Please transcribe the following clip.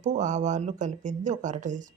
ఆవాలు కలిపింది ఒక అర టీ.